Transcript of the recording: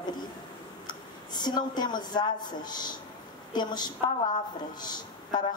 Se não temos asas, temos palavras para